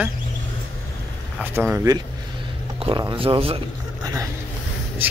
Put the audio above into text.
Avtomobil ko'ramiz hozir. Ana.